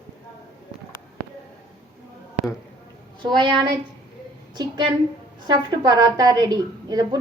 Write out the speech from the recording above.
சுவையான chicken stuffed paratha ready. இதை.